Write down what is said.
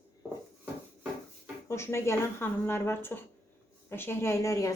Xoşuna gələn xanımlar var, çox qəşəng rəylər yazır.